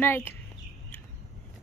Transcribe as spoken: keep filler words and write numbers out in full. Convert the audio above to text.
Make.